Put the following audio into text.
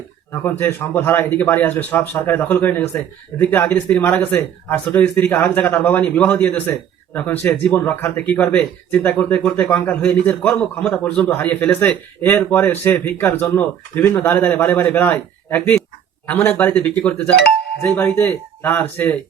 তখন সে সম্বল হারায়, এদিকে বাড়ি আসবে, সব সরকারে দখল করে নিয়ে গেছে। এদিকে আগের স্ত্রী মারা গেছে, আর ছোট স্ত্রীকে আরেক জায়গা তার বাবা নিয়ে বিবাহ দিয়ে দিয়েছে। তখন সে জীবন রক্ষার্থে কি করবে চিন্তা করতে করতে কঙ্কাল হয়ে নিজের কর্মক্ষমতা পর্যন্ত হারিয়ে ফেলেছে। এরপরে সে ভিক্ষার জন্য বিভিন্ন দাঁড়ে দাঁড়ে বারে বারে বেড়ায়। একদিন এমন এক বাড়িতে বিক্রি করতে যায়, যেই বাড়িতে তার সে